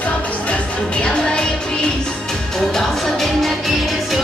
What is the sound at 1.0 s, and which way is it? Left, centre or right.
Music, centre.